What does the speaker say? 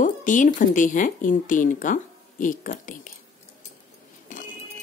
3 फंदे हैं इन 3 का एक कर देंगे।